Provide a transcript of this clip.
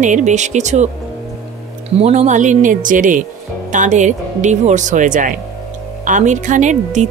বেশ কিছু মনোমালিন্যের জেরে তাদের ডিভোর্স হয়ে যায়। আমির খানের।